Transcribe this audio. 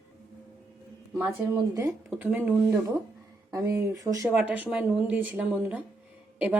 মাছের মধ্যে প্রথমে নুন দেবো। আমি সর্ষে বাটার সময় নুন দিয়েছিলাম বন্ধুরা। এবার।